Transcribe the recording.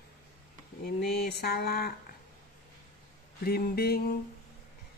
Ini salak, blimbing.